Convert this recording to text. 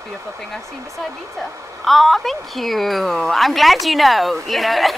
Beautiful thing I've seen beside Litha. Oh, thank you. I'm glad you know, you know.